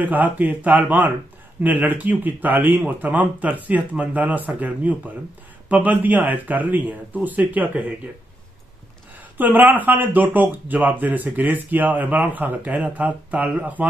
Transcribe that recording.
कहा कि तालिबान ने लड़कियों की तालीम और तमाम तर सेहतमंदाना सरगर्मियों पर पाबंदियां आयद कर ली हैं, तो उससे क्या कहेंगे? तो इमरान खान ने दो टोक जवाब देने से गुरेज किया। और इमरान खान का कहना था, अफगान।